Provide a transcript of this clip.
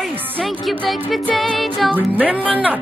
Thank you, baked potato. Remember not.